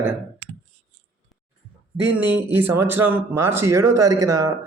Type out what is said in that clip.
దీన్ని ఈ సంవత్సరం మార్చి 7వ తారీఖున.